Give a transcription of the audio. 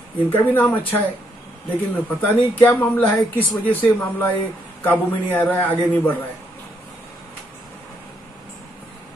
इनका भी नाम अच्छा है, लेकिन पता नहीं क्या मामला है, किस वजह से मामला ये काबू में नहीं आ रहा है, आगे नहीं बढ़ रहा है।